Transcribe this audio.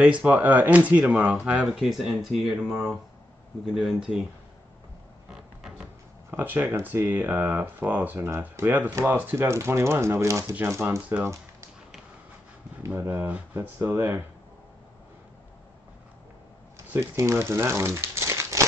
Baseball, NT tomorrow. I have a case of NT here tomorrow. We can do NT. I'll check and see Flawless or not. We have the Flawless 2021. Nobody wants to jump on still. But that's still there. 16 left in that one.